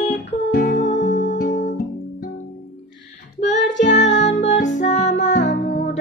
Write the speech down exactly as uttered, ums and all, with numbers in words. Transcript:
Berjalan bersamamu.